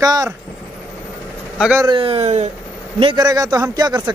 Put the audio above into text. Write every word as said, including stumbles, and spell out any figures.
सरकार अगर नहीं करेगा तो हम क्या कर सकते।